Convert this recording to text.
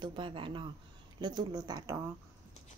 သူၣ်ပာ်သးနီၣ် လၢသူၣ်လိသးတီ။